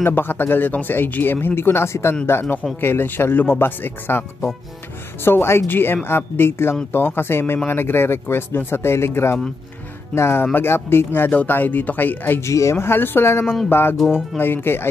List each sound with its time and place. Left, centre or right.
0.0 s speech: left
5.2 s a woman's voice: left
12.4 s speech: left
12.7 s speech: left